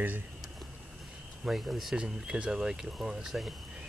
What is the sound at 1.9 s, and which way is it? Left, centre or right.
Speech, centre.